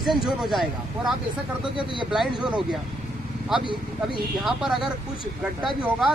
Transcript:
Zone हो जाएगा और आप ऐसा कर दोगे तो ये ब्लाइंड जोन हो गया। अभी यहाँ पर अगर कुछ गड्ढा भी होगा।